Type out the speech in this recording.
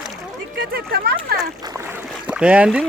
Dikkat et, tamam mı? Beğendin.